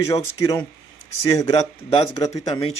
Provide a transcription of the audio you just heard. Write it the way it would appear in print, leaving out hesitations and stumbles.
Jogos que irão ser dados gratuitamente.